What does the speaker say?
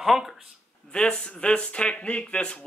Hunkers. This technique, this